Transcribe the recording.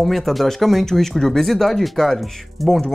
Aumenta drasticamente o risco de obesidade e cáries. Bom, de uma